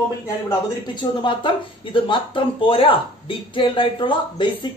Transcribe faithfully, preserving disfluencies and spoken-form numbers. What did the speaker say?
ഞാൻ ഇവിടെ അവതരിപ്പിച്ചു എന്ന് മാത്രം. ഇത് മാത്രം പോരാ, ഡീറ്റെയിൽഡ് ആയിട്ടുള്ള ബേസിക്.